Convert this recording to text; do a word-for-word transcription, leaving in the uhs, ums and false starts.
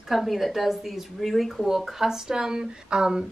Company that does these really cool custom um,